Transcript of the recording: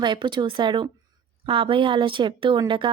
వైపు చూశాడు. అభయ్ అలా చెప్తూ ఉండగా.